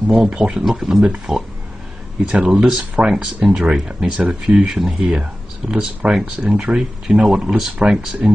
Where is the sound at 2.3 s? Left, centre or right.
Centre.